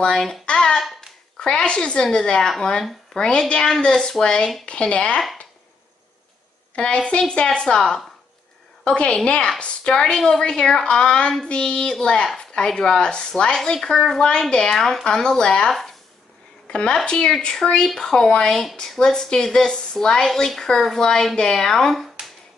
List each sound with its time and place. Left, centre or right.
0.1 s speech: centre
0.5 s hands: centre
1.4 s a woman's voice: centre
6.7 s a woman's voice: left